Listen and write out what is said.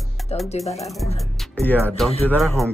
Don't do that at home. Yeah, don't do that at home,